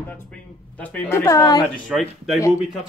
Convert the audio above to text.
That's been managed by a magistrate. They will be cutting.